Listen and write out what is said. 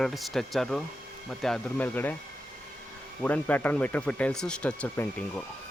Structure ಮತ್ತು ಅದ್ರ ಮೇಲ್ಗಡೆ wooden pattern vitrified tiles, structure painting.